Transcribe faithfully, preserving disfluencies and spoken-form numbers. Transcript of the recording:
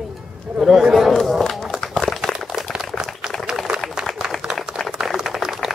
Героям.